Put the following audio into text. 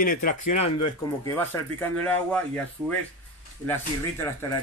Viene traccionando, es como que va salpicando el agua y a su vez las irrita las.